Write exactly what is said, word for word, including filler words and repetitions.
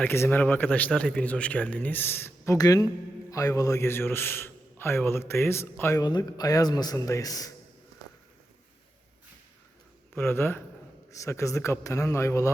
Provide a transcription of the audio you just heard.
Herkese merhaba arkadaşlar, hepiniz hoş geldiniz. Bugün Ayvalık'ı geziyoruz. Ayvalık'tayız. Ayvalık Ayazması'ndayız. Burada Sakızlı Kaptan'ın Ayvalık'a